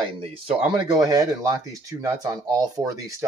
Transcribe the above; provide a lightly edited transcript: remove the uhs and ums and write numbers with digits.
Tighten these. So I'm going to go ahead and lock these two nuts on all four of these studs.